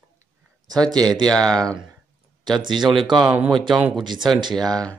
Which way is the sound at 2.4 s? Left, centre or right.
Right.